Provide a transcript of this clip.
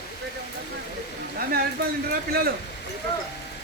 స్వామి, అరటిపళ్ళు తింటారా పిల్లలు?